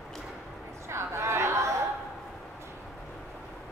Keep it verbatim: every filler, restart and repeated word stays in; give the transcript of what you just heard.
Nice job, Ella.